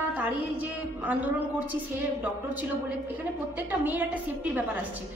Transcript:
তারই যে আন্দোলন করছি, সে ডক্টর ছিল বলে এখানে প্রত্যেকটা মেয়ের একটা সেফটির ব্যাপার আসছে।